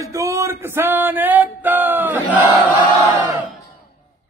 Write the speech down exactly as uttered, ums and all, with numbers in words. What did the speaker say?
मजदूर किसान एकता।